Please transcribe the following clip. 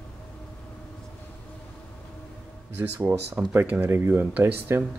This was unpacking, review and testing.